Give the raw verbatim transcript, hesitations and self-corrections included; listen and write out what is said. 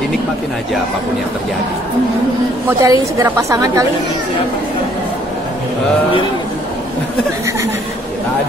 Dinikmatin aja apapun yang terjadi. Mau cari segera pasangan kali? Uh, ya tadi.